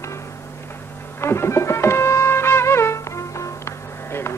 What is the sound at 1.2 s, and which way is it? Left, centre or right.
Music, left.